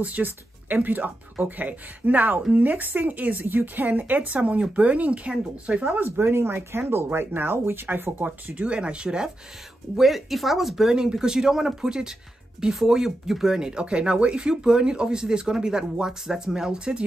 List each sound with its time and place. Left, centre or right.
0.0 s speech: right
6.0 s speech: right
8.7 s speech: centre
9.9 s speech: centre